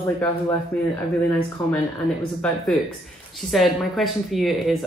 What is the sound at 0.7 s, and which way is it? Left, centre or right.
Speech, centre.